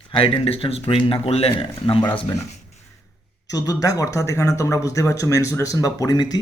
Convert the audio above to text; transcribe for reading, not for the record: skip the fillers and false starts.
Height and distance drawing না করলে number আসবে না। 14 দাগ, অর্থাৎ এখানে তোমরা বুঝতে পারছো মেনসুরেশন বা পরিমিতি।